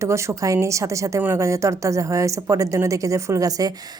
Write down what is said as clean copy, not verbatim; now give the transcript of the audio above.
শুকায়নি, সাথে সাথে মনে করেন যে তরতাজা হয়ে গেছে। পরের দিনও দেখি যে ফুল গাছে।